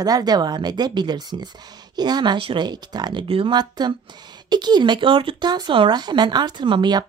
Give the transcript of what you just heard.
Kadar devam edebilirsiniz. Yine hemen şuraya iki tane düğüm attım. 2 ilmek ördükten sonra hemen artırmamı yap.